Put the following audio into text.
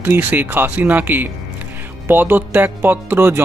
শেখ হাসিনাকে পদত্যাগপত্র।